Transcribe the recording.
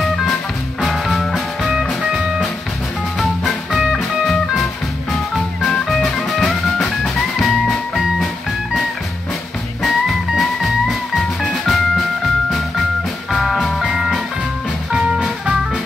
(no speech)